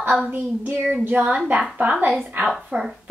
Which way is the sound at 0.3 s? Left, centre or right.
Right.